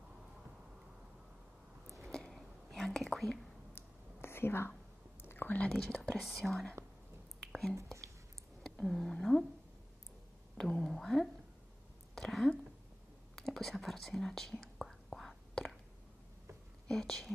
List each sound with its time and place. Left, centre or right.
2.0 s whispering: centre
3.7 s whispering: left
5.8 s speech: centre
6.2 s speech: centre
7.7 s speech: right
8.6 s speech: centre
10.6 s a sound: centre
13.4 s whispering: centre
16.8 s speech: centre